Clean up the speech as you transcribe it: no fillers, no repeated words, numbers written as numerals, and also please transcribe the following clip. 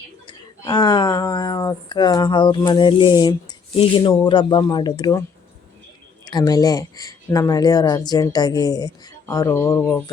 ಅವ್ರ ಮನೇಲಿ ಈಗಿನ ಊರಬ್ಬ ಮಾಡಿದ್ರು. ಆಮೇಲೆ ನಮ್ಮ ಅಳಿಯವ್ರು ಅರ್ಜೆಂಟಾಗಿ ಅವರು ಊರಿಗೆ ಹೋಗ್ಬೇಕು.